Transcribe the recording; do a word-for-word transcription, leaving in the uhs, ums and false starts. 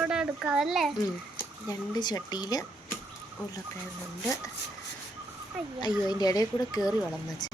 എടുക്കാമല്ലേ? ഉം. രണ്ട് ചട്ടിയിൽ ഉരുളക്കിഴങ്ങുണ്ട്. അയ്യോ, അതിന്റെ ഇടയിൽ കൂടെ കയറി വളർന്ന.